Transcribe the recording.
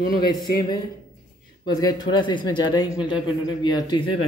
दोनों guys same है, बस गाइस थोड़ा सा इसमें ज़्यादा इंक मिलता है पेंटोनिक BR3 से।